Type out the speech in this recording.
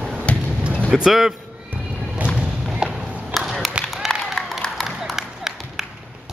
Good serve.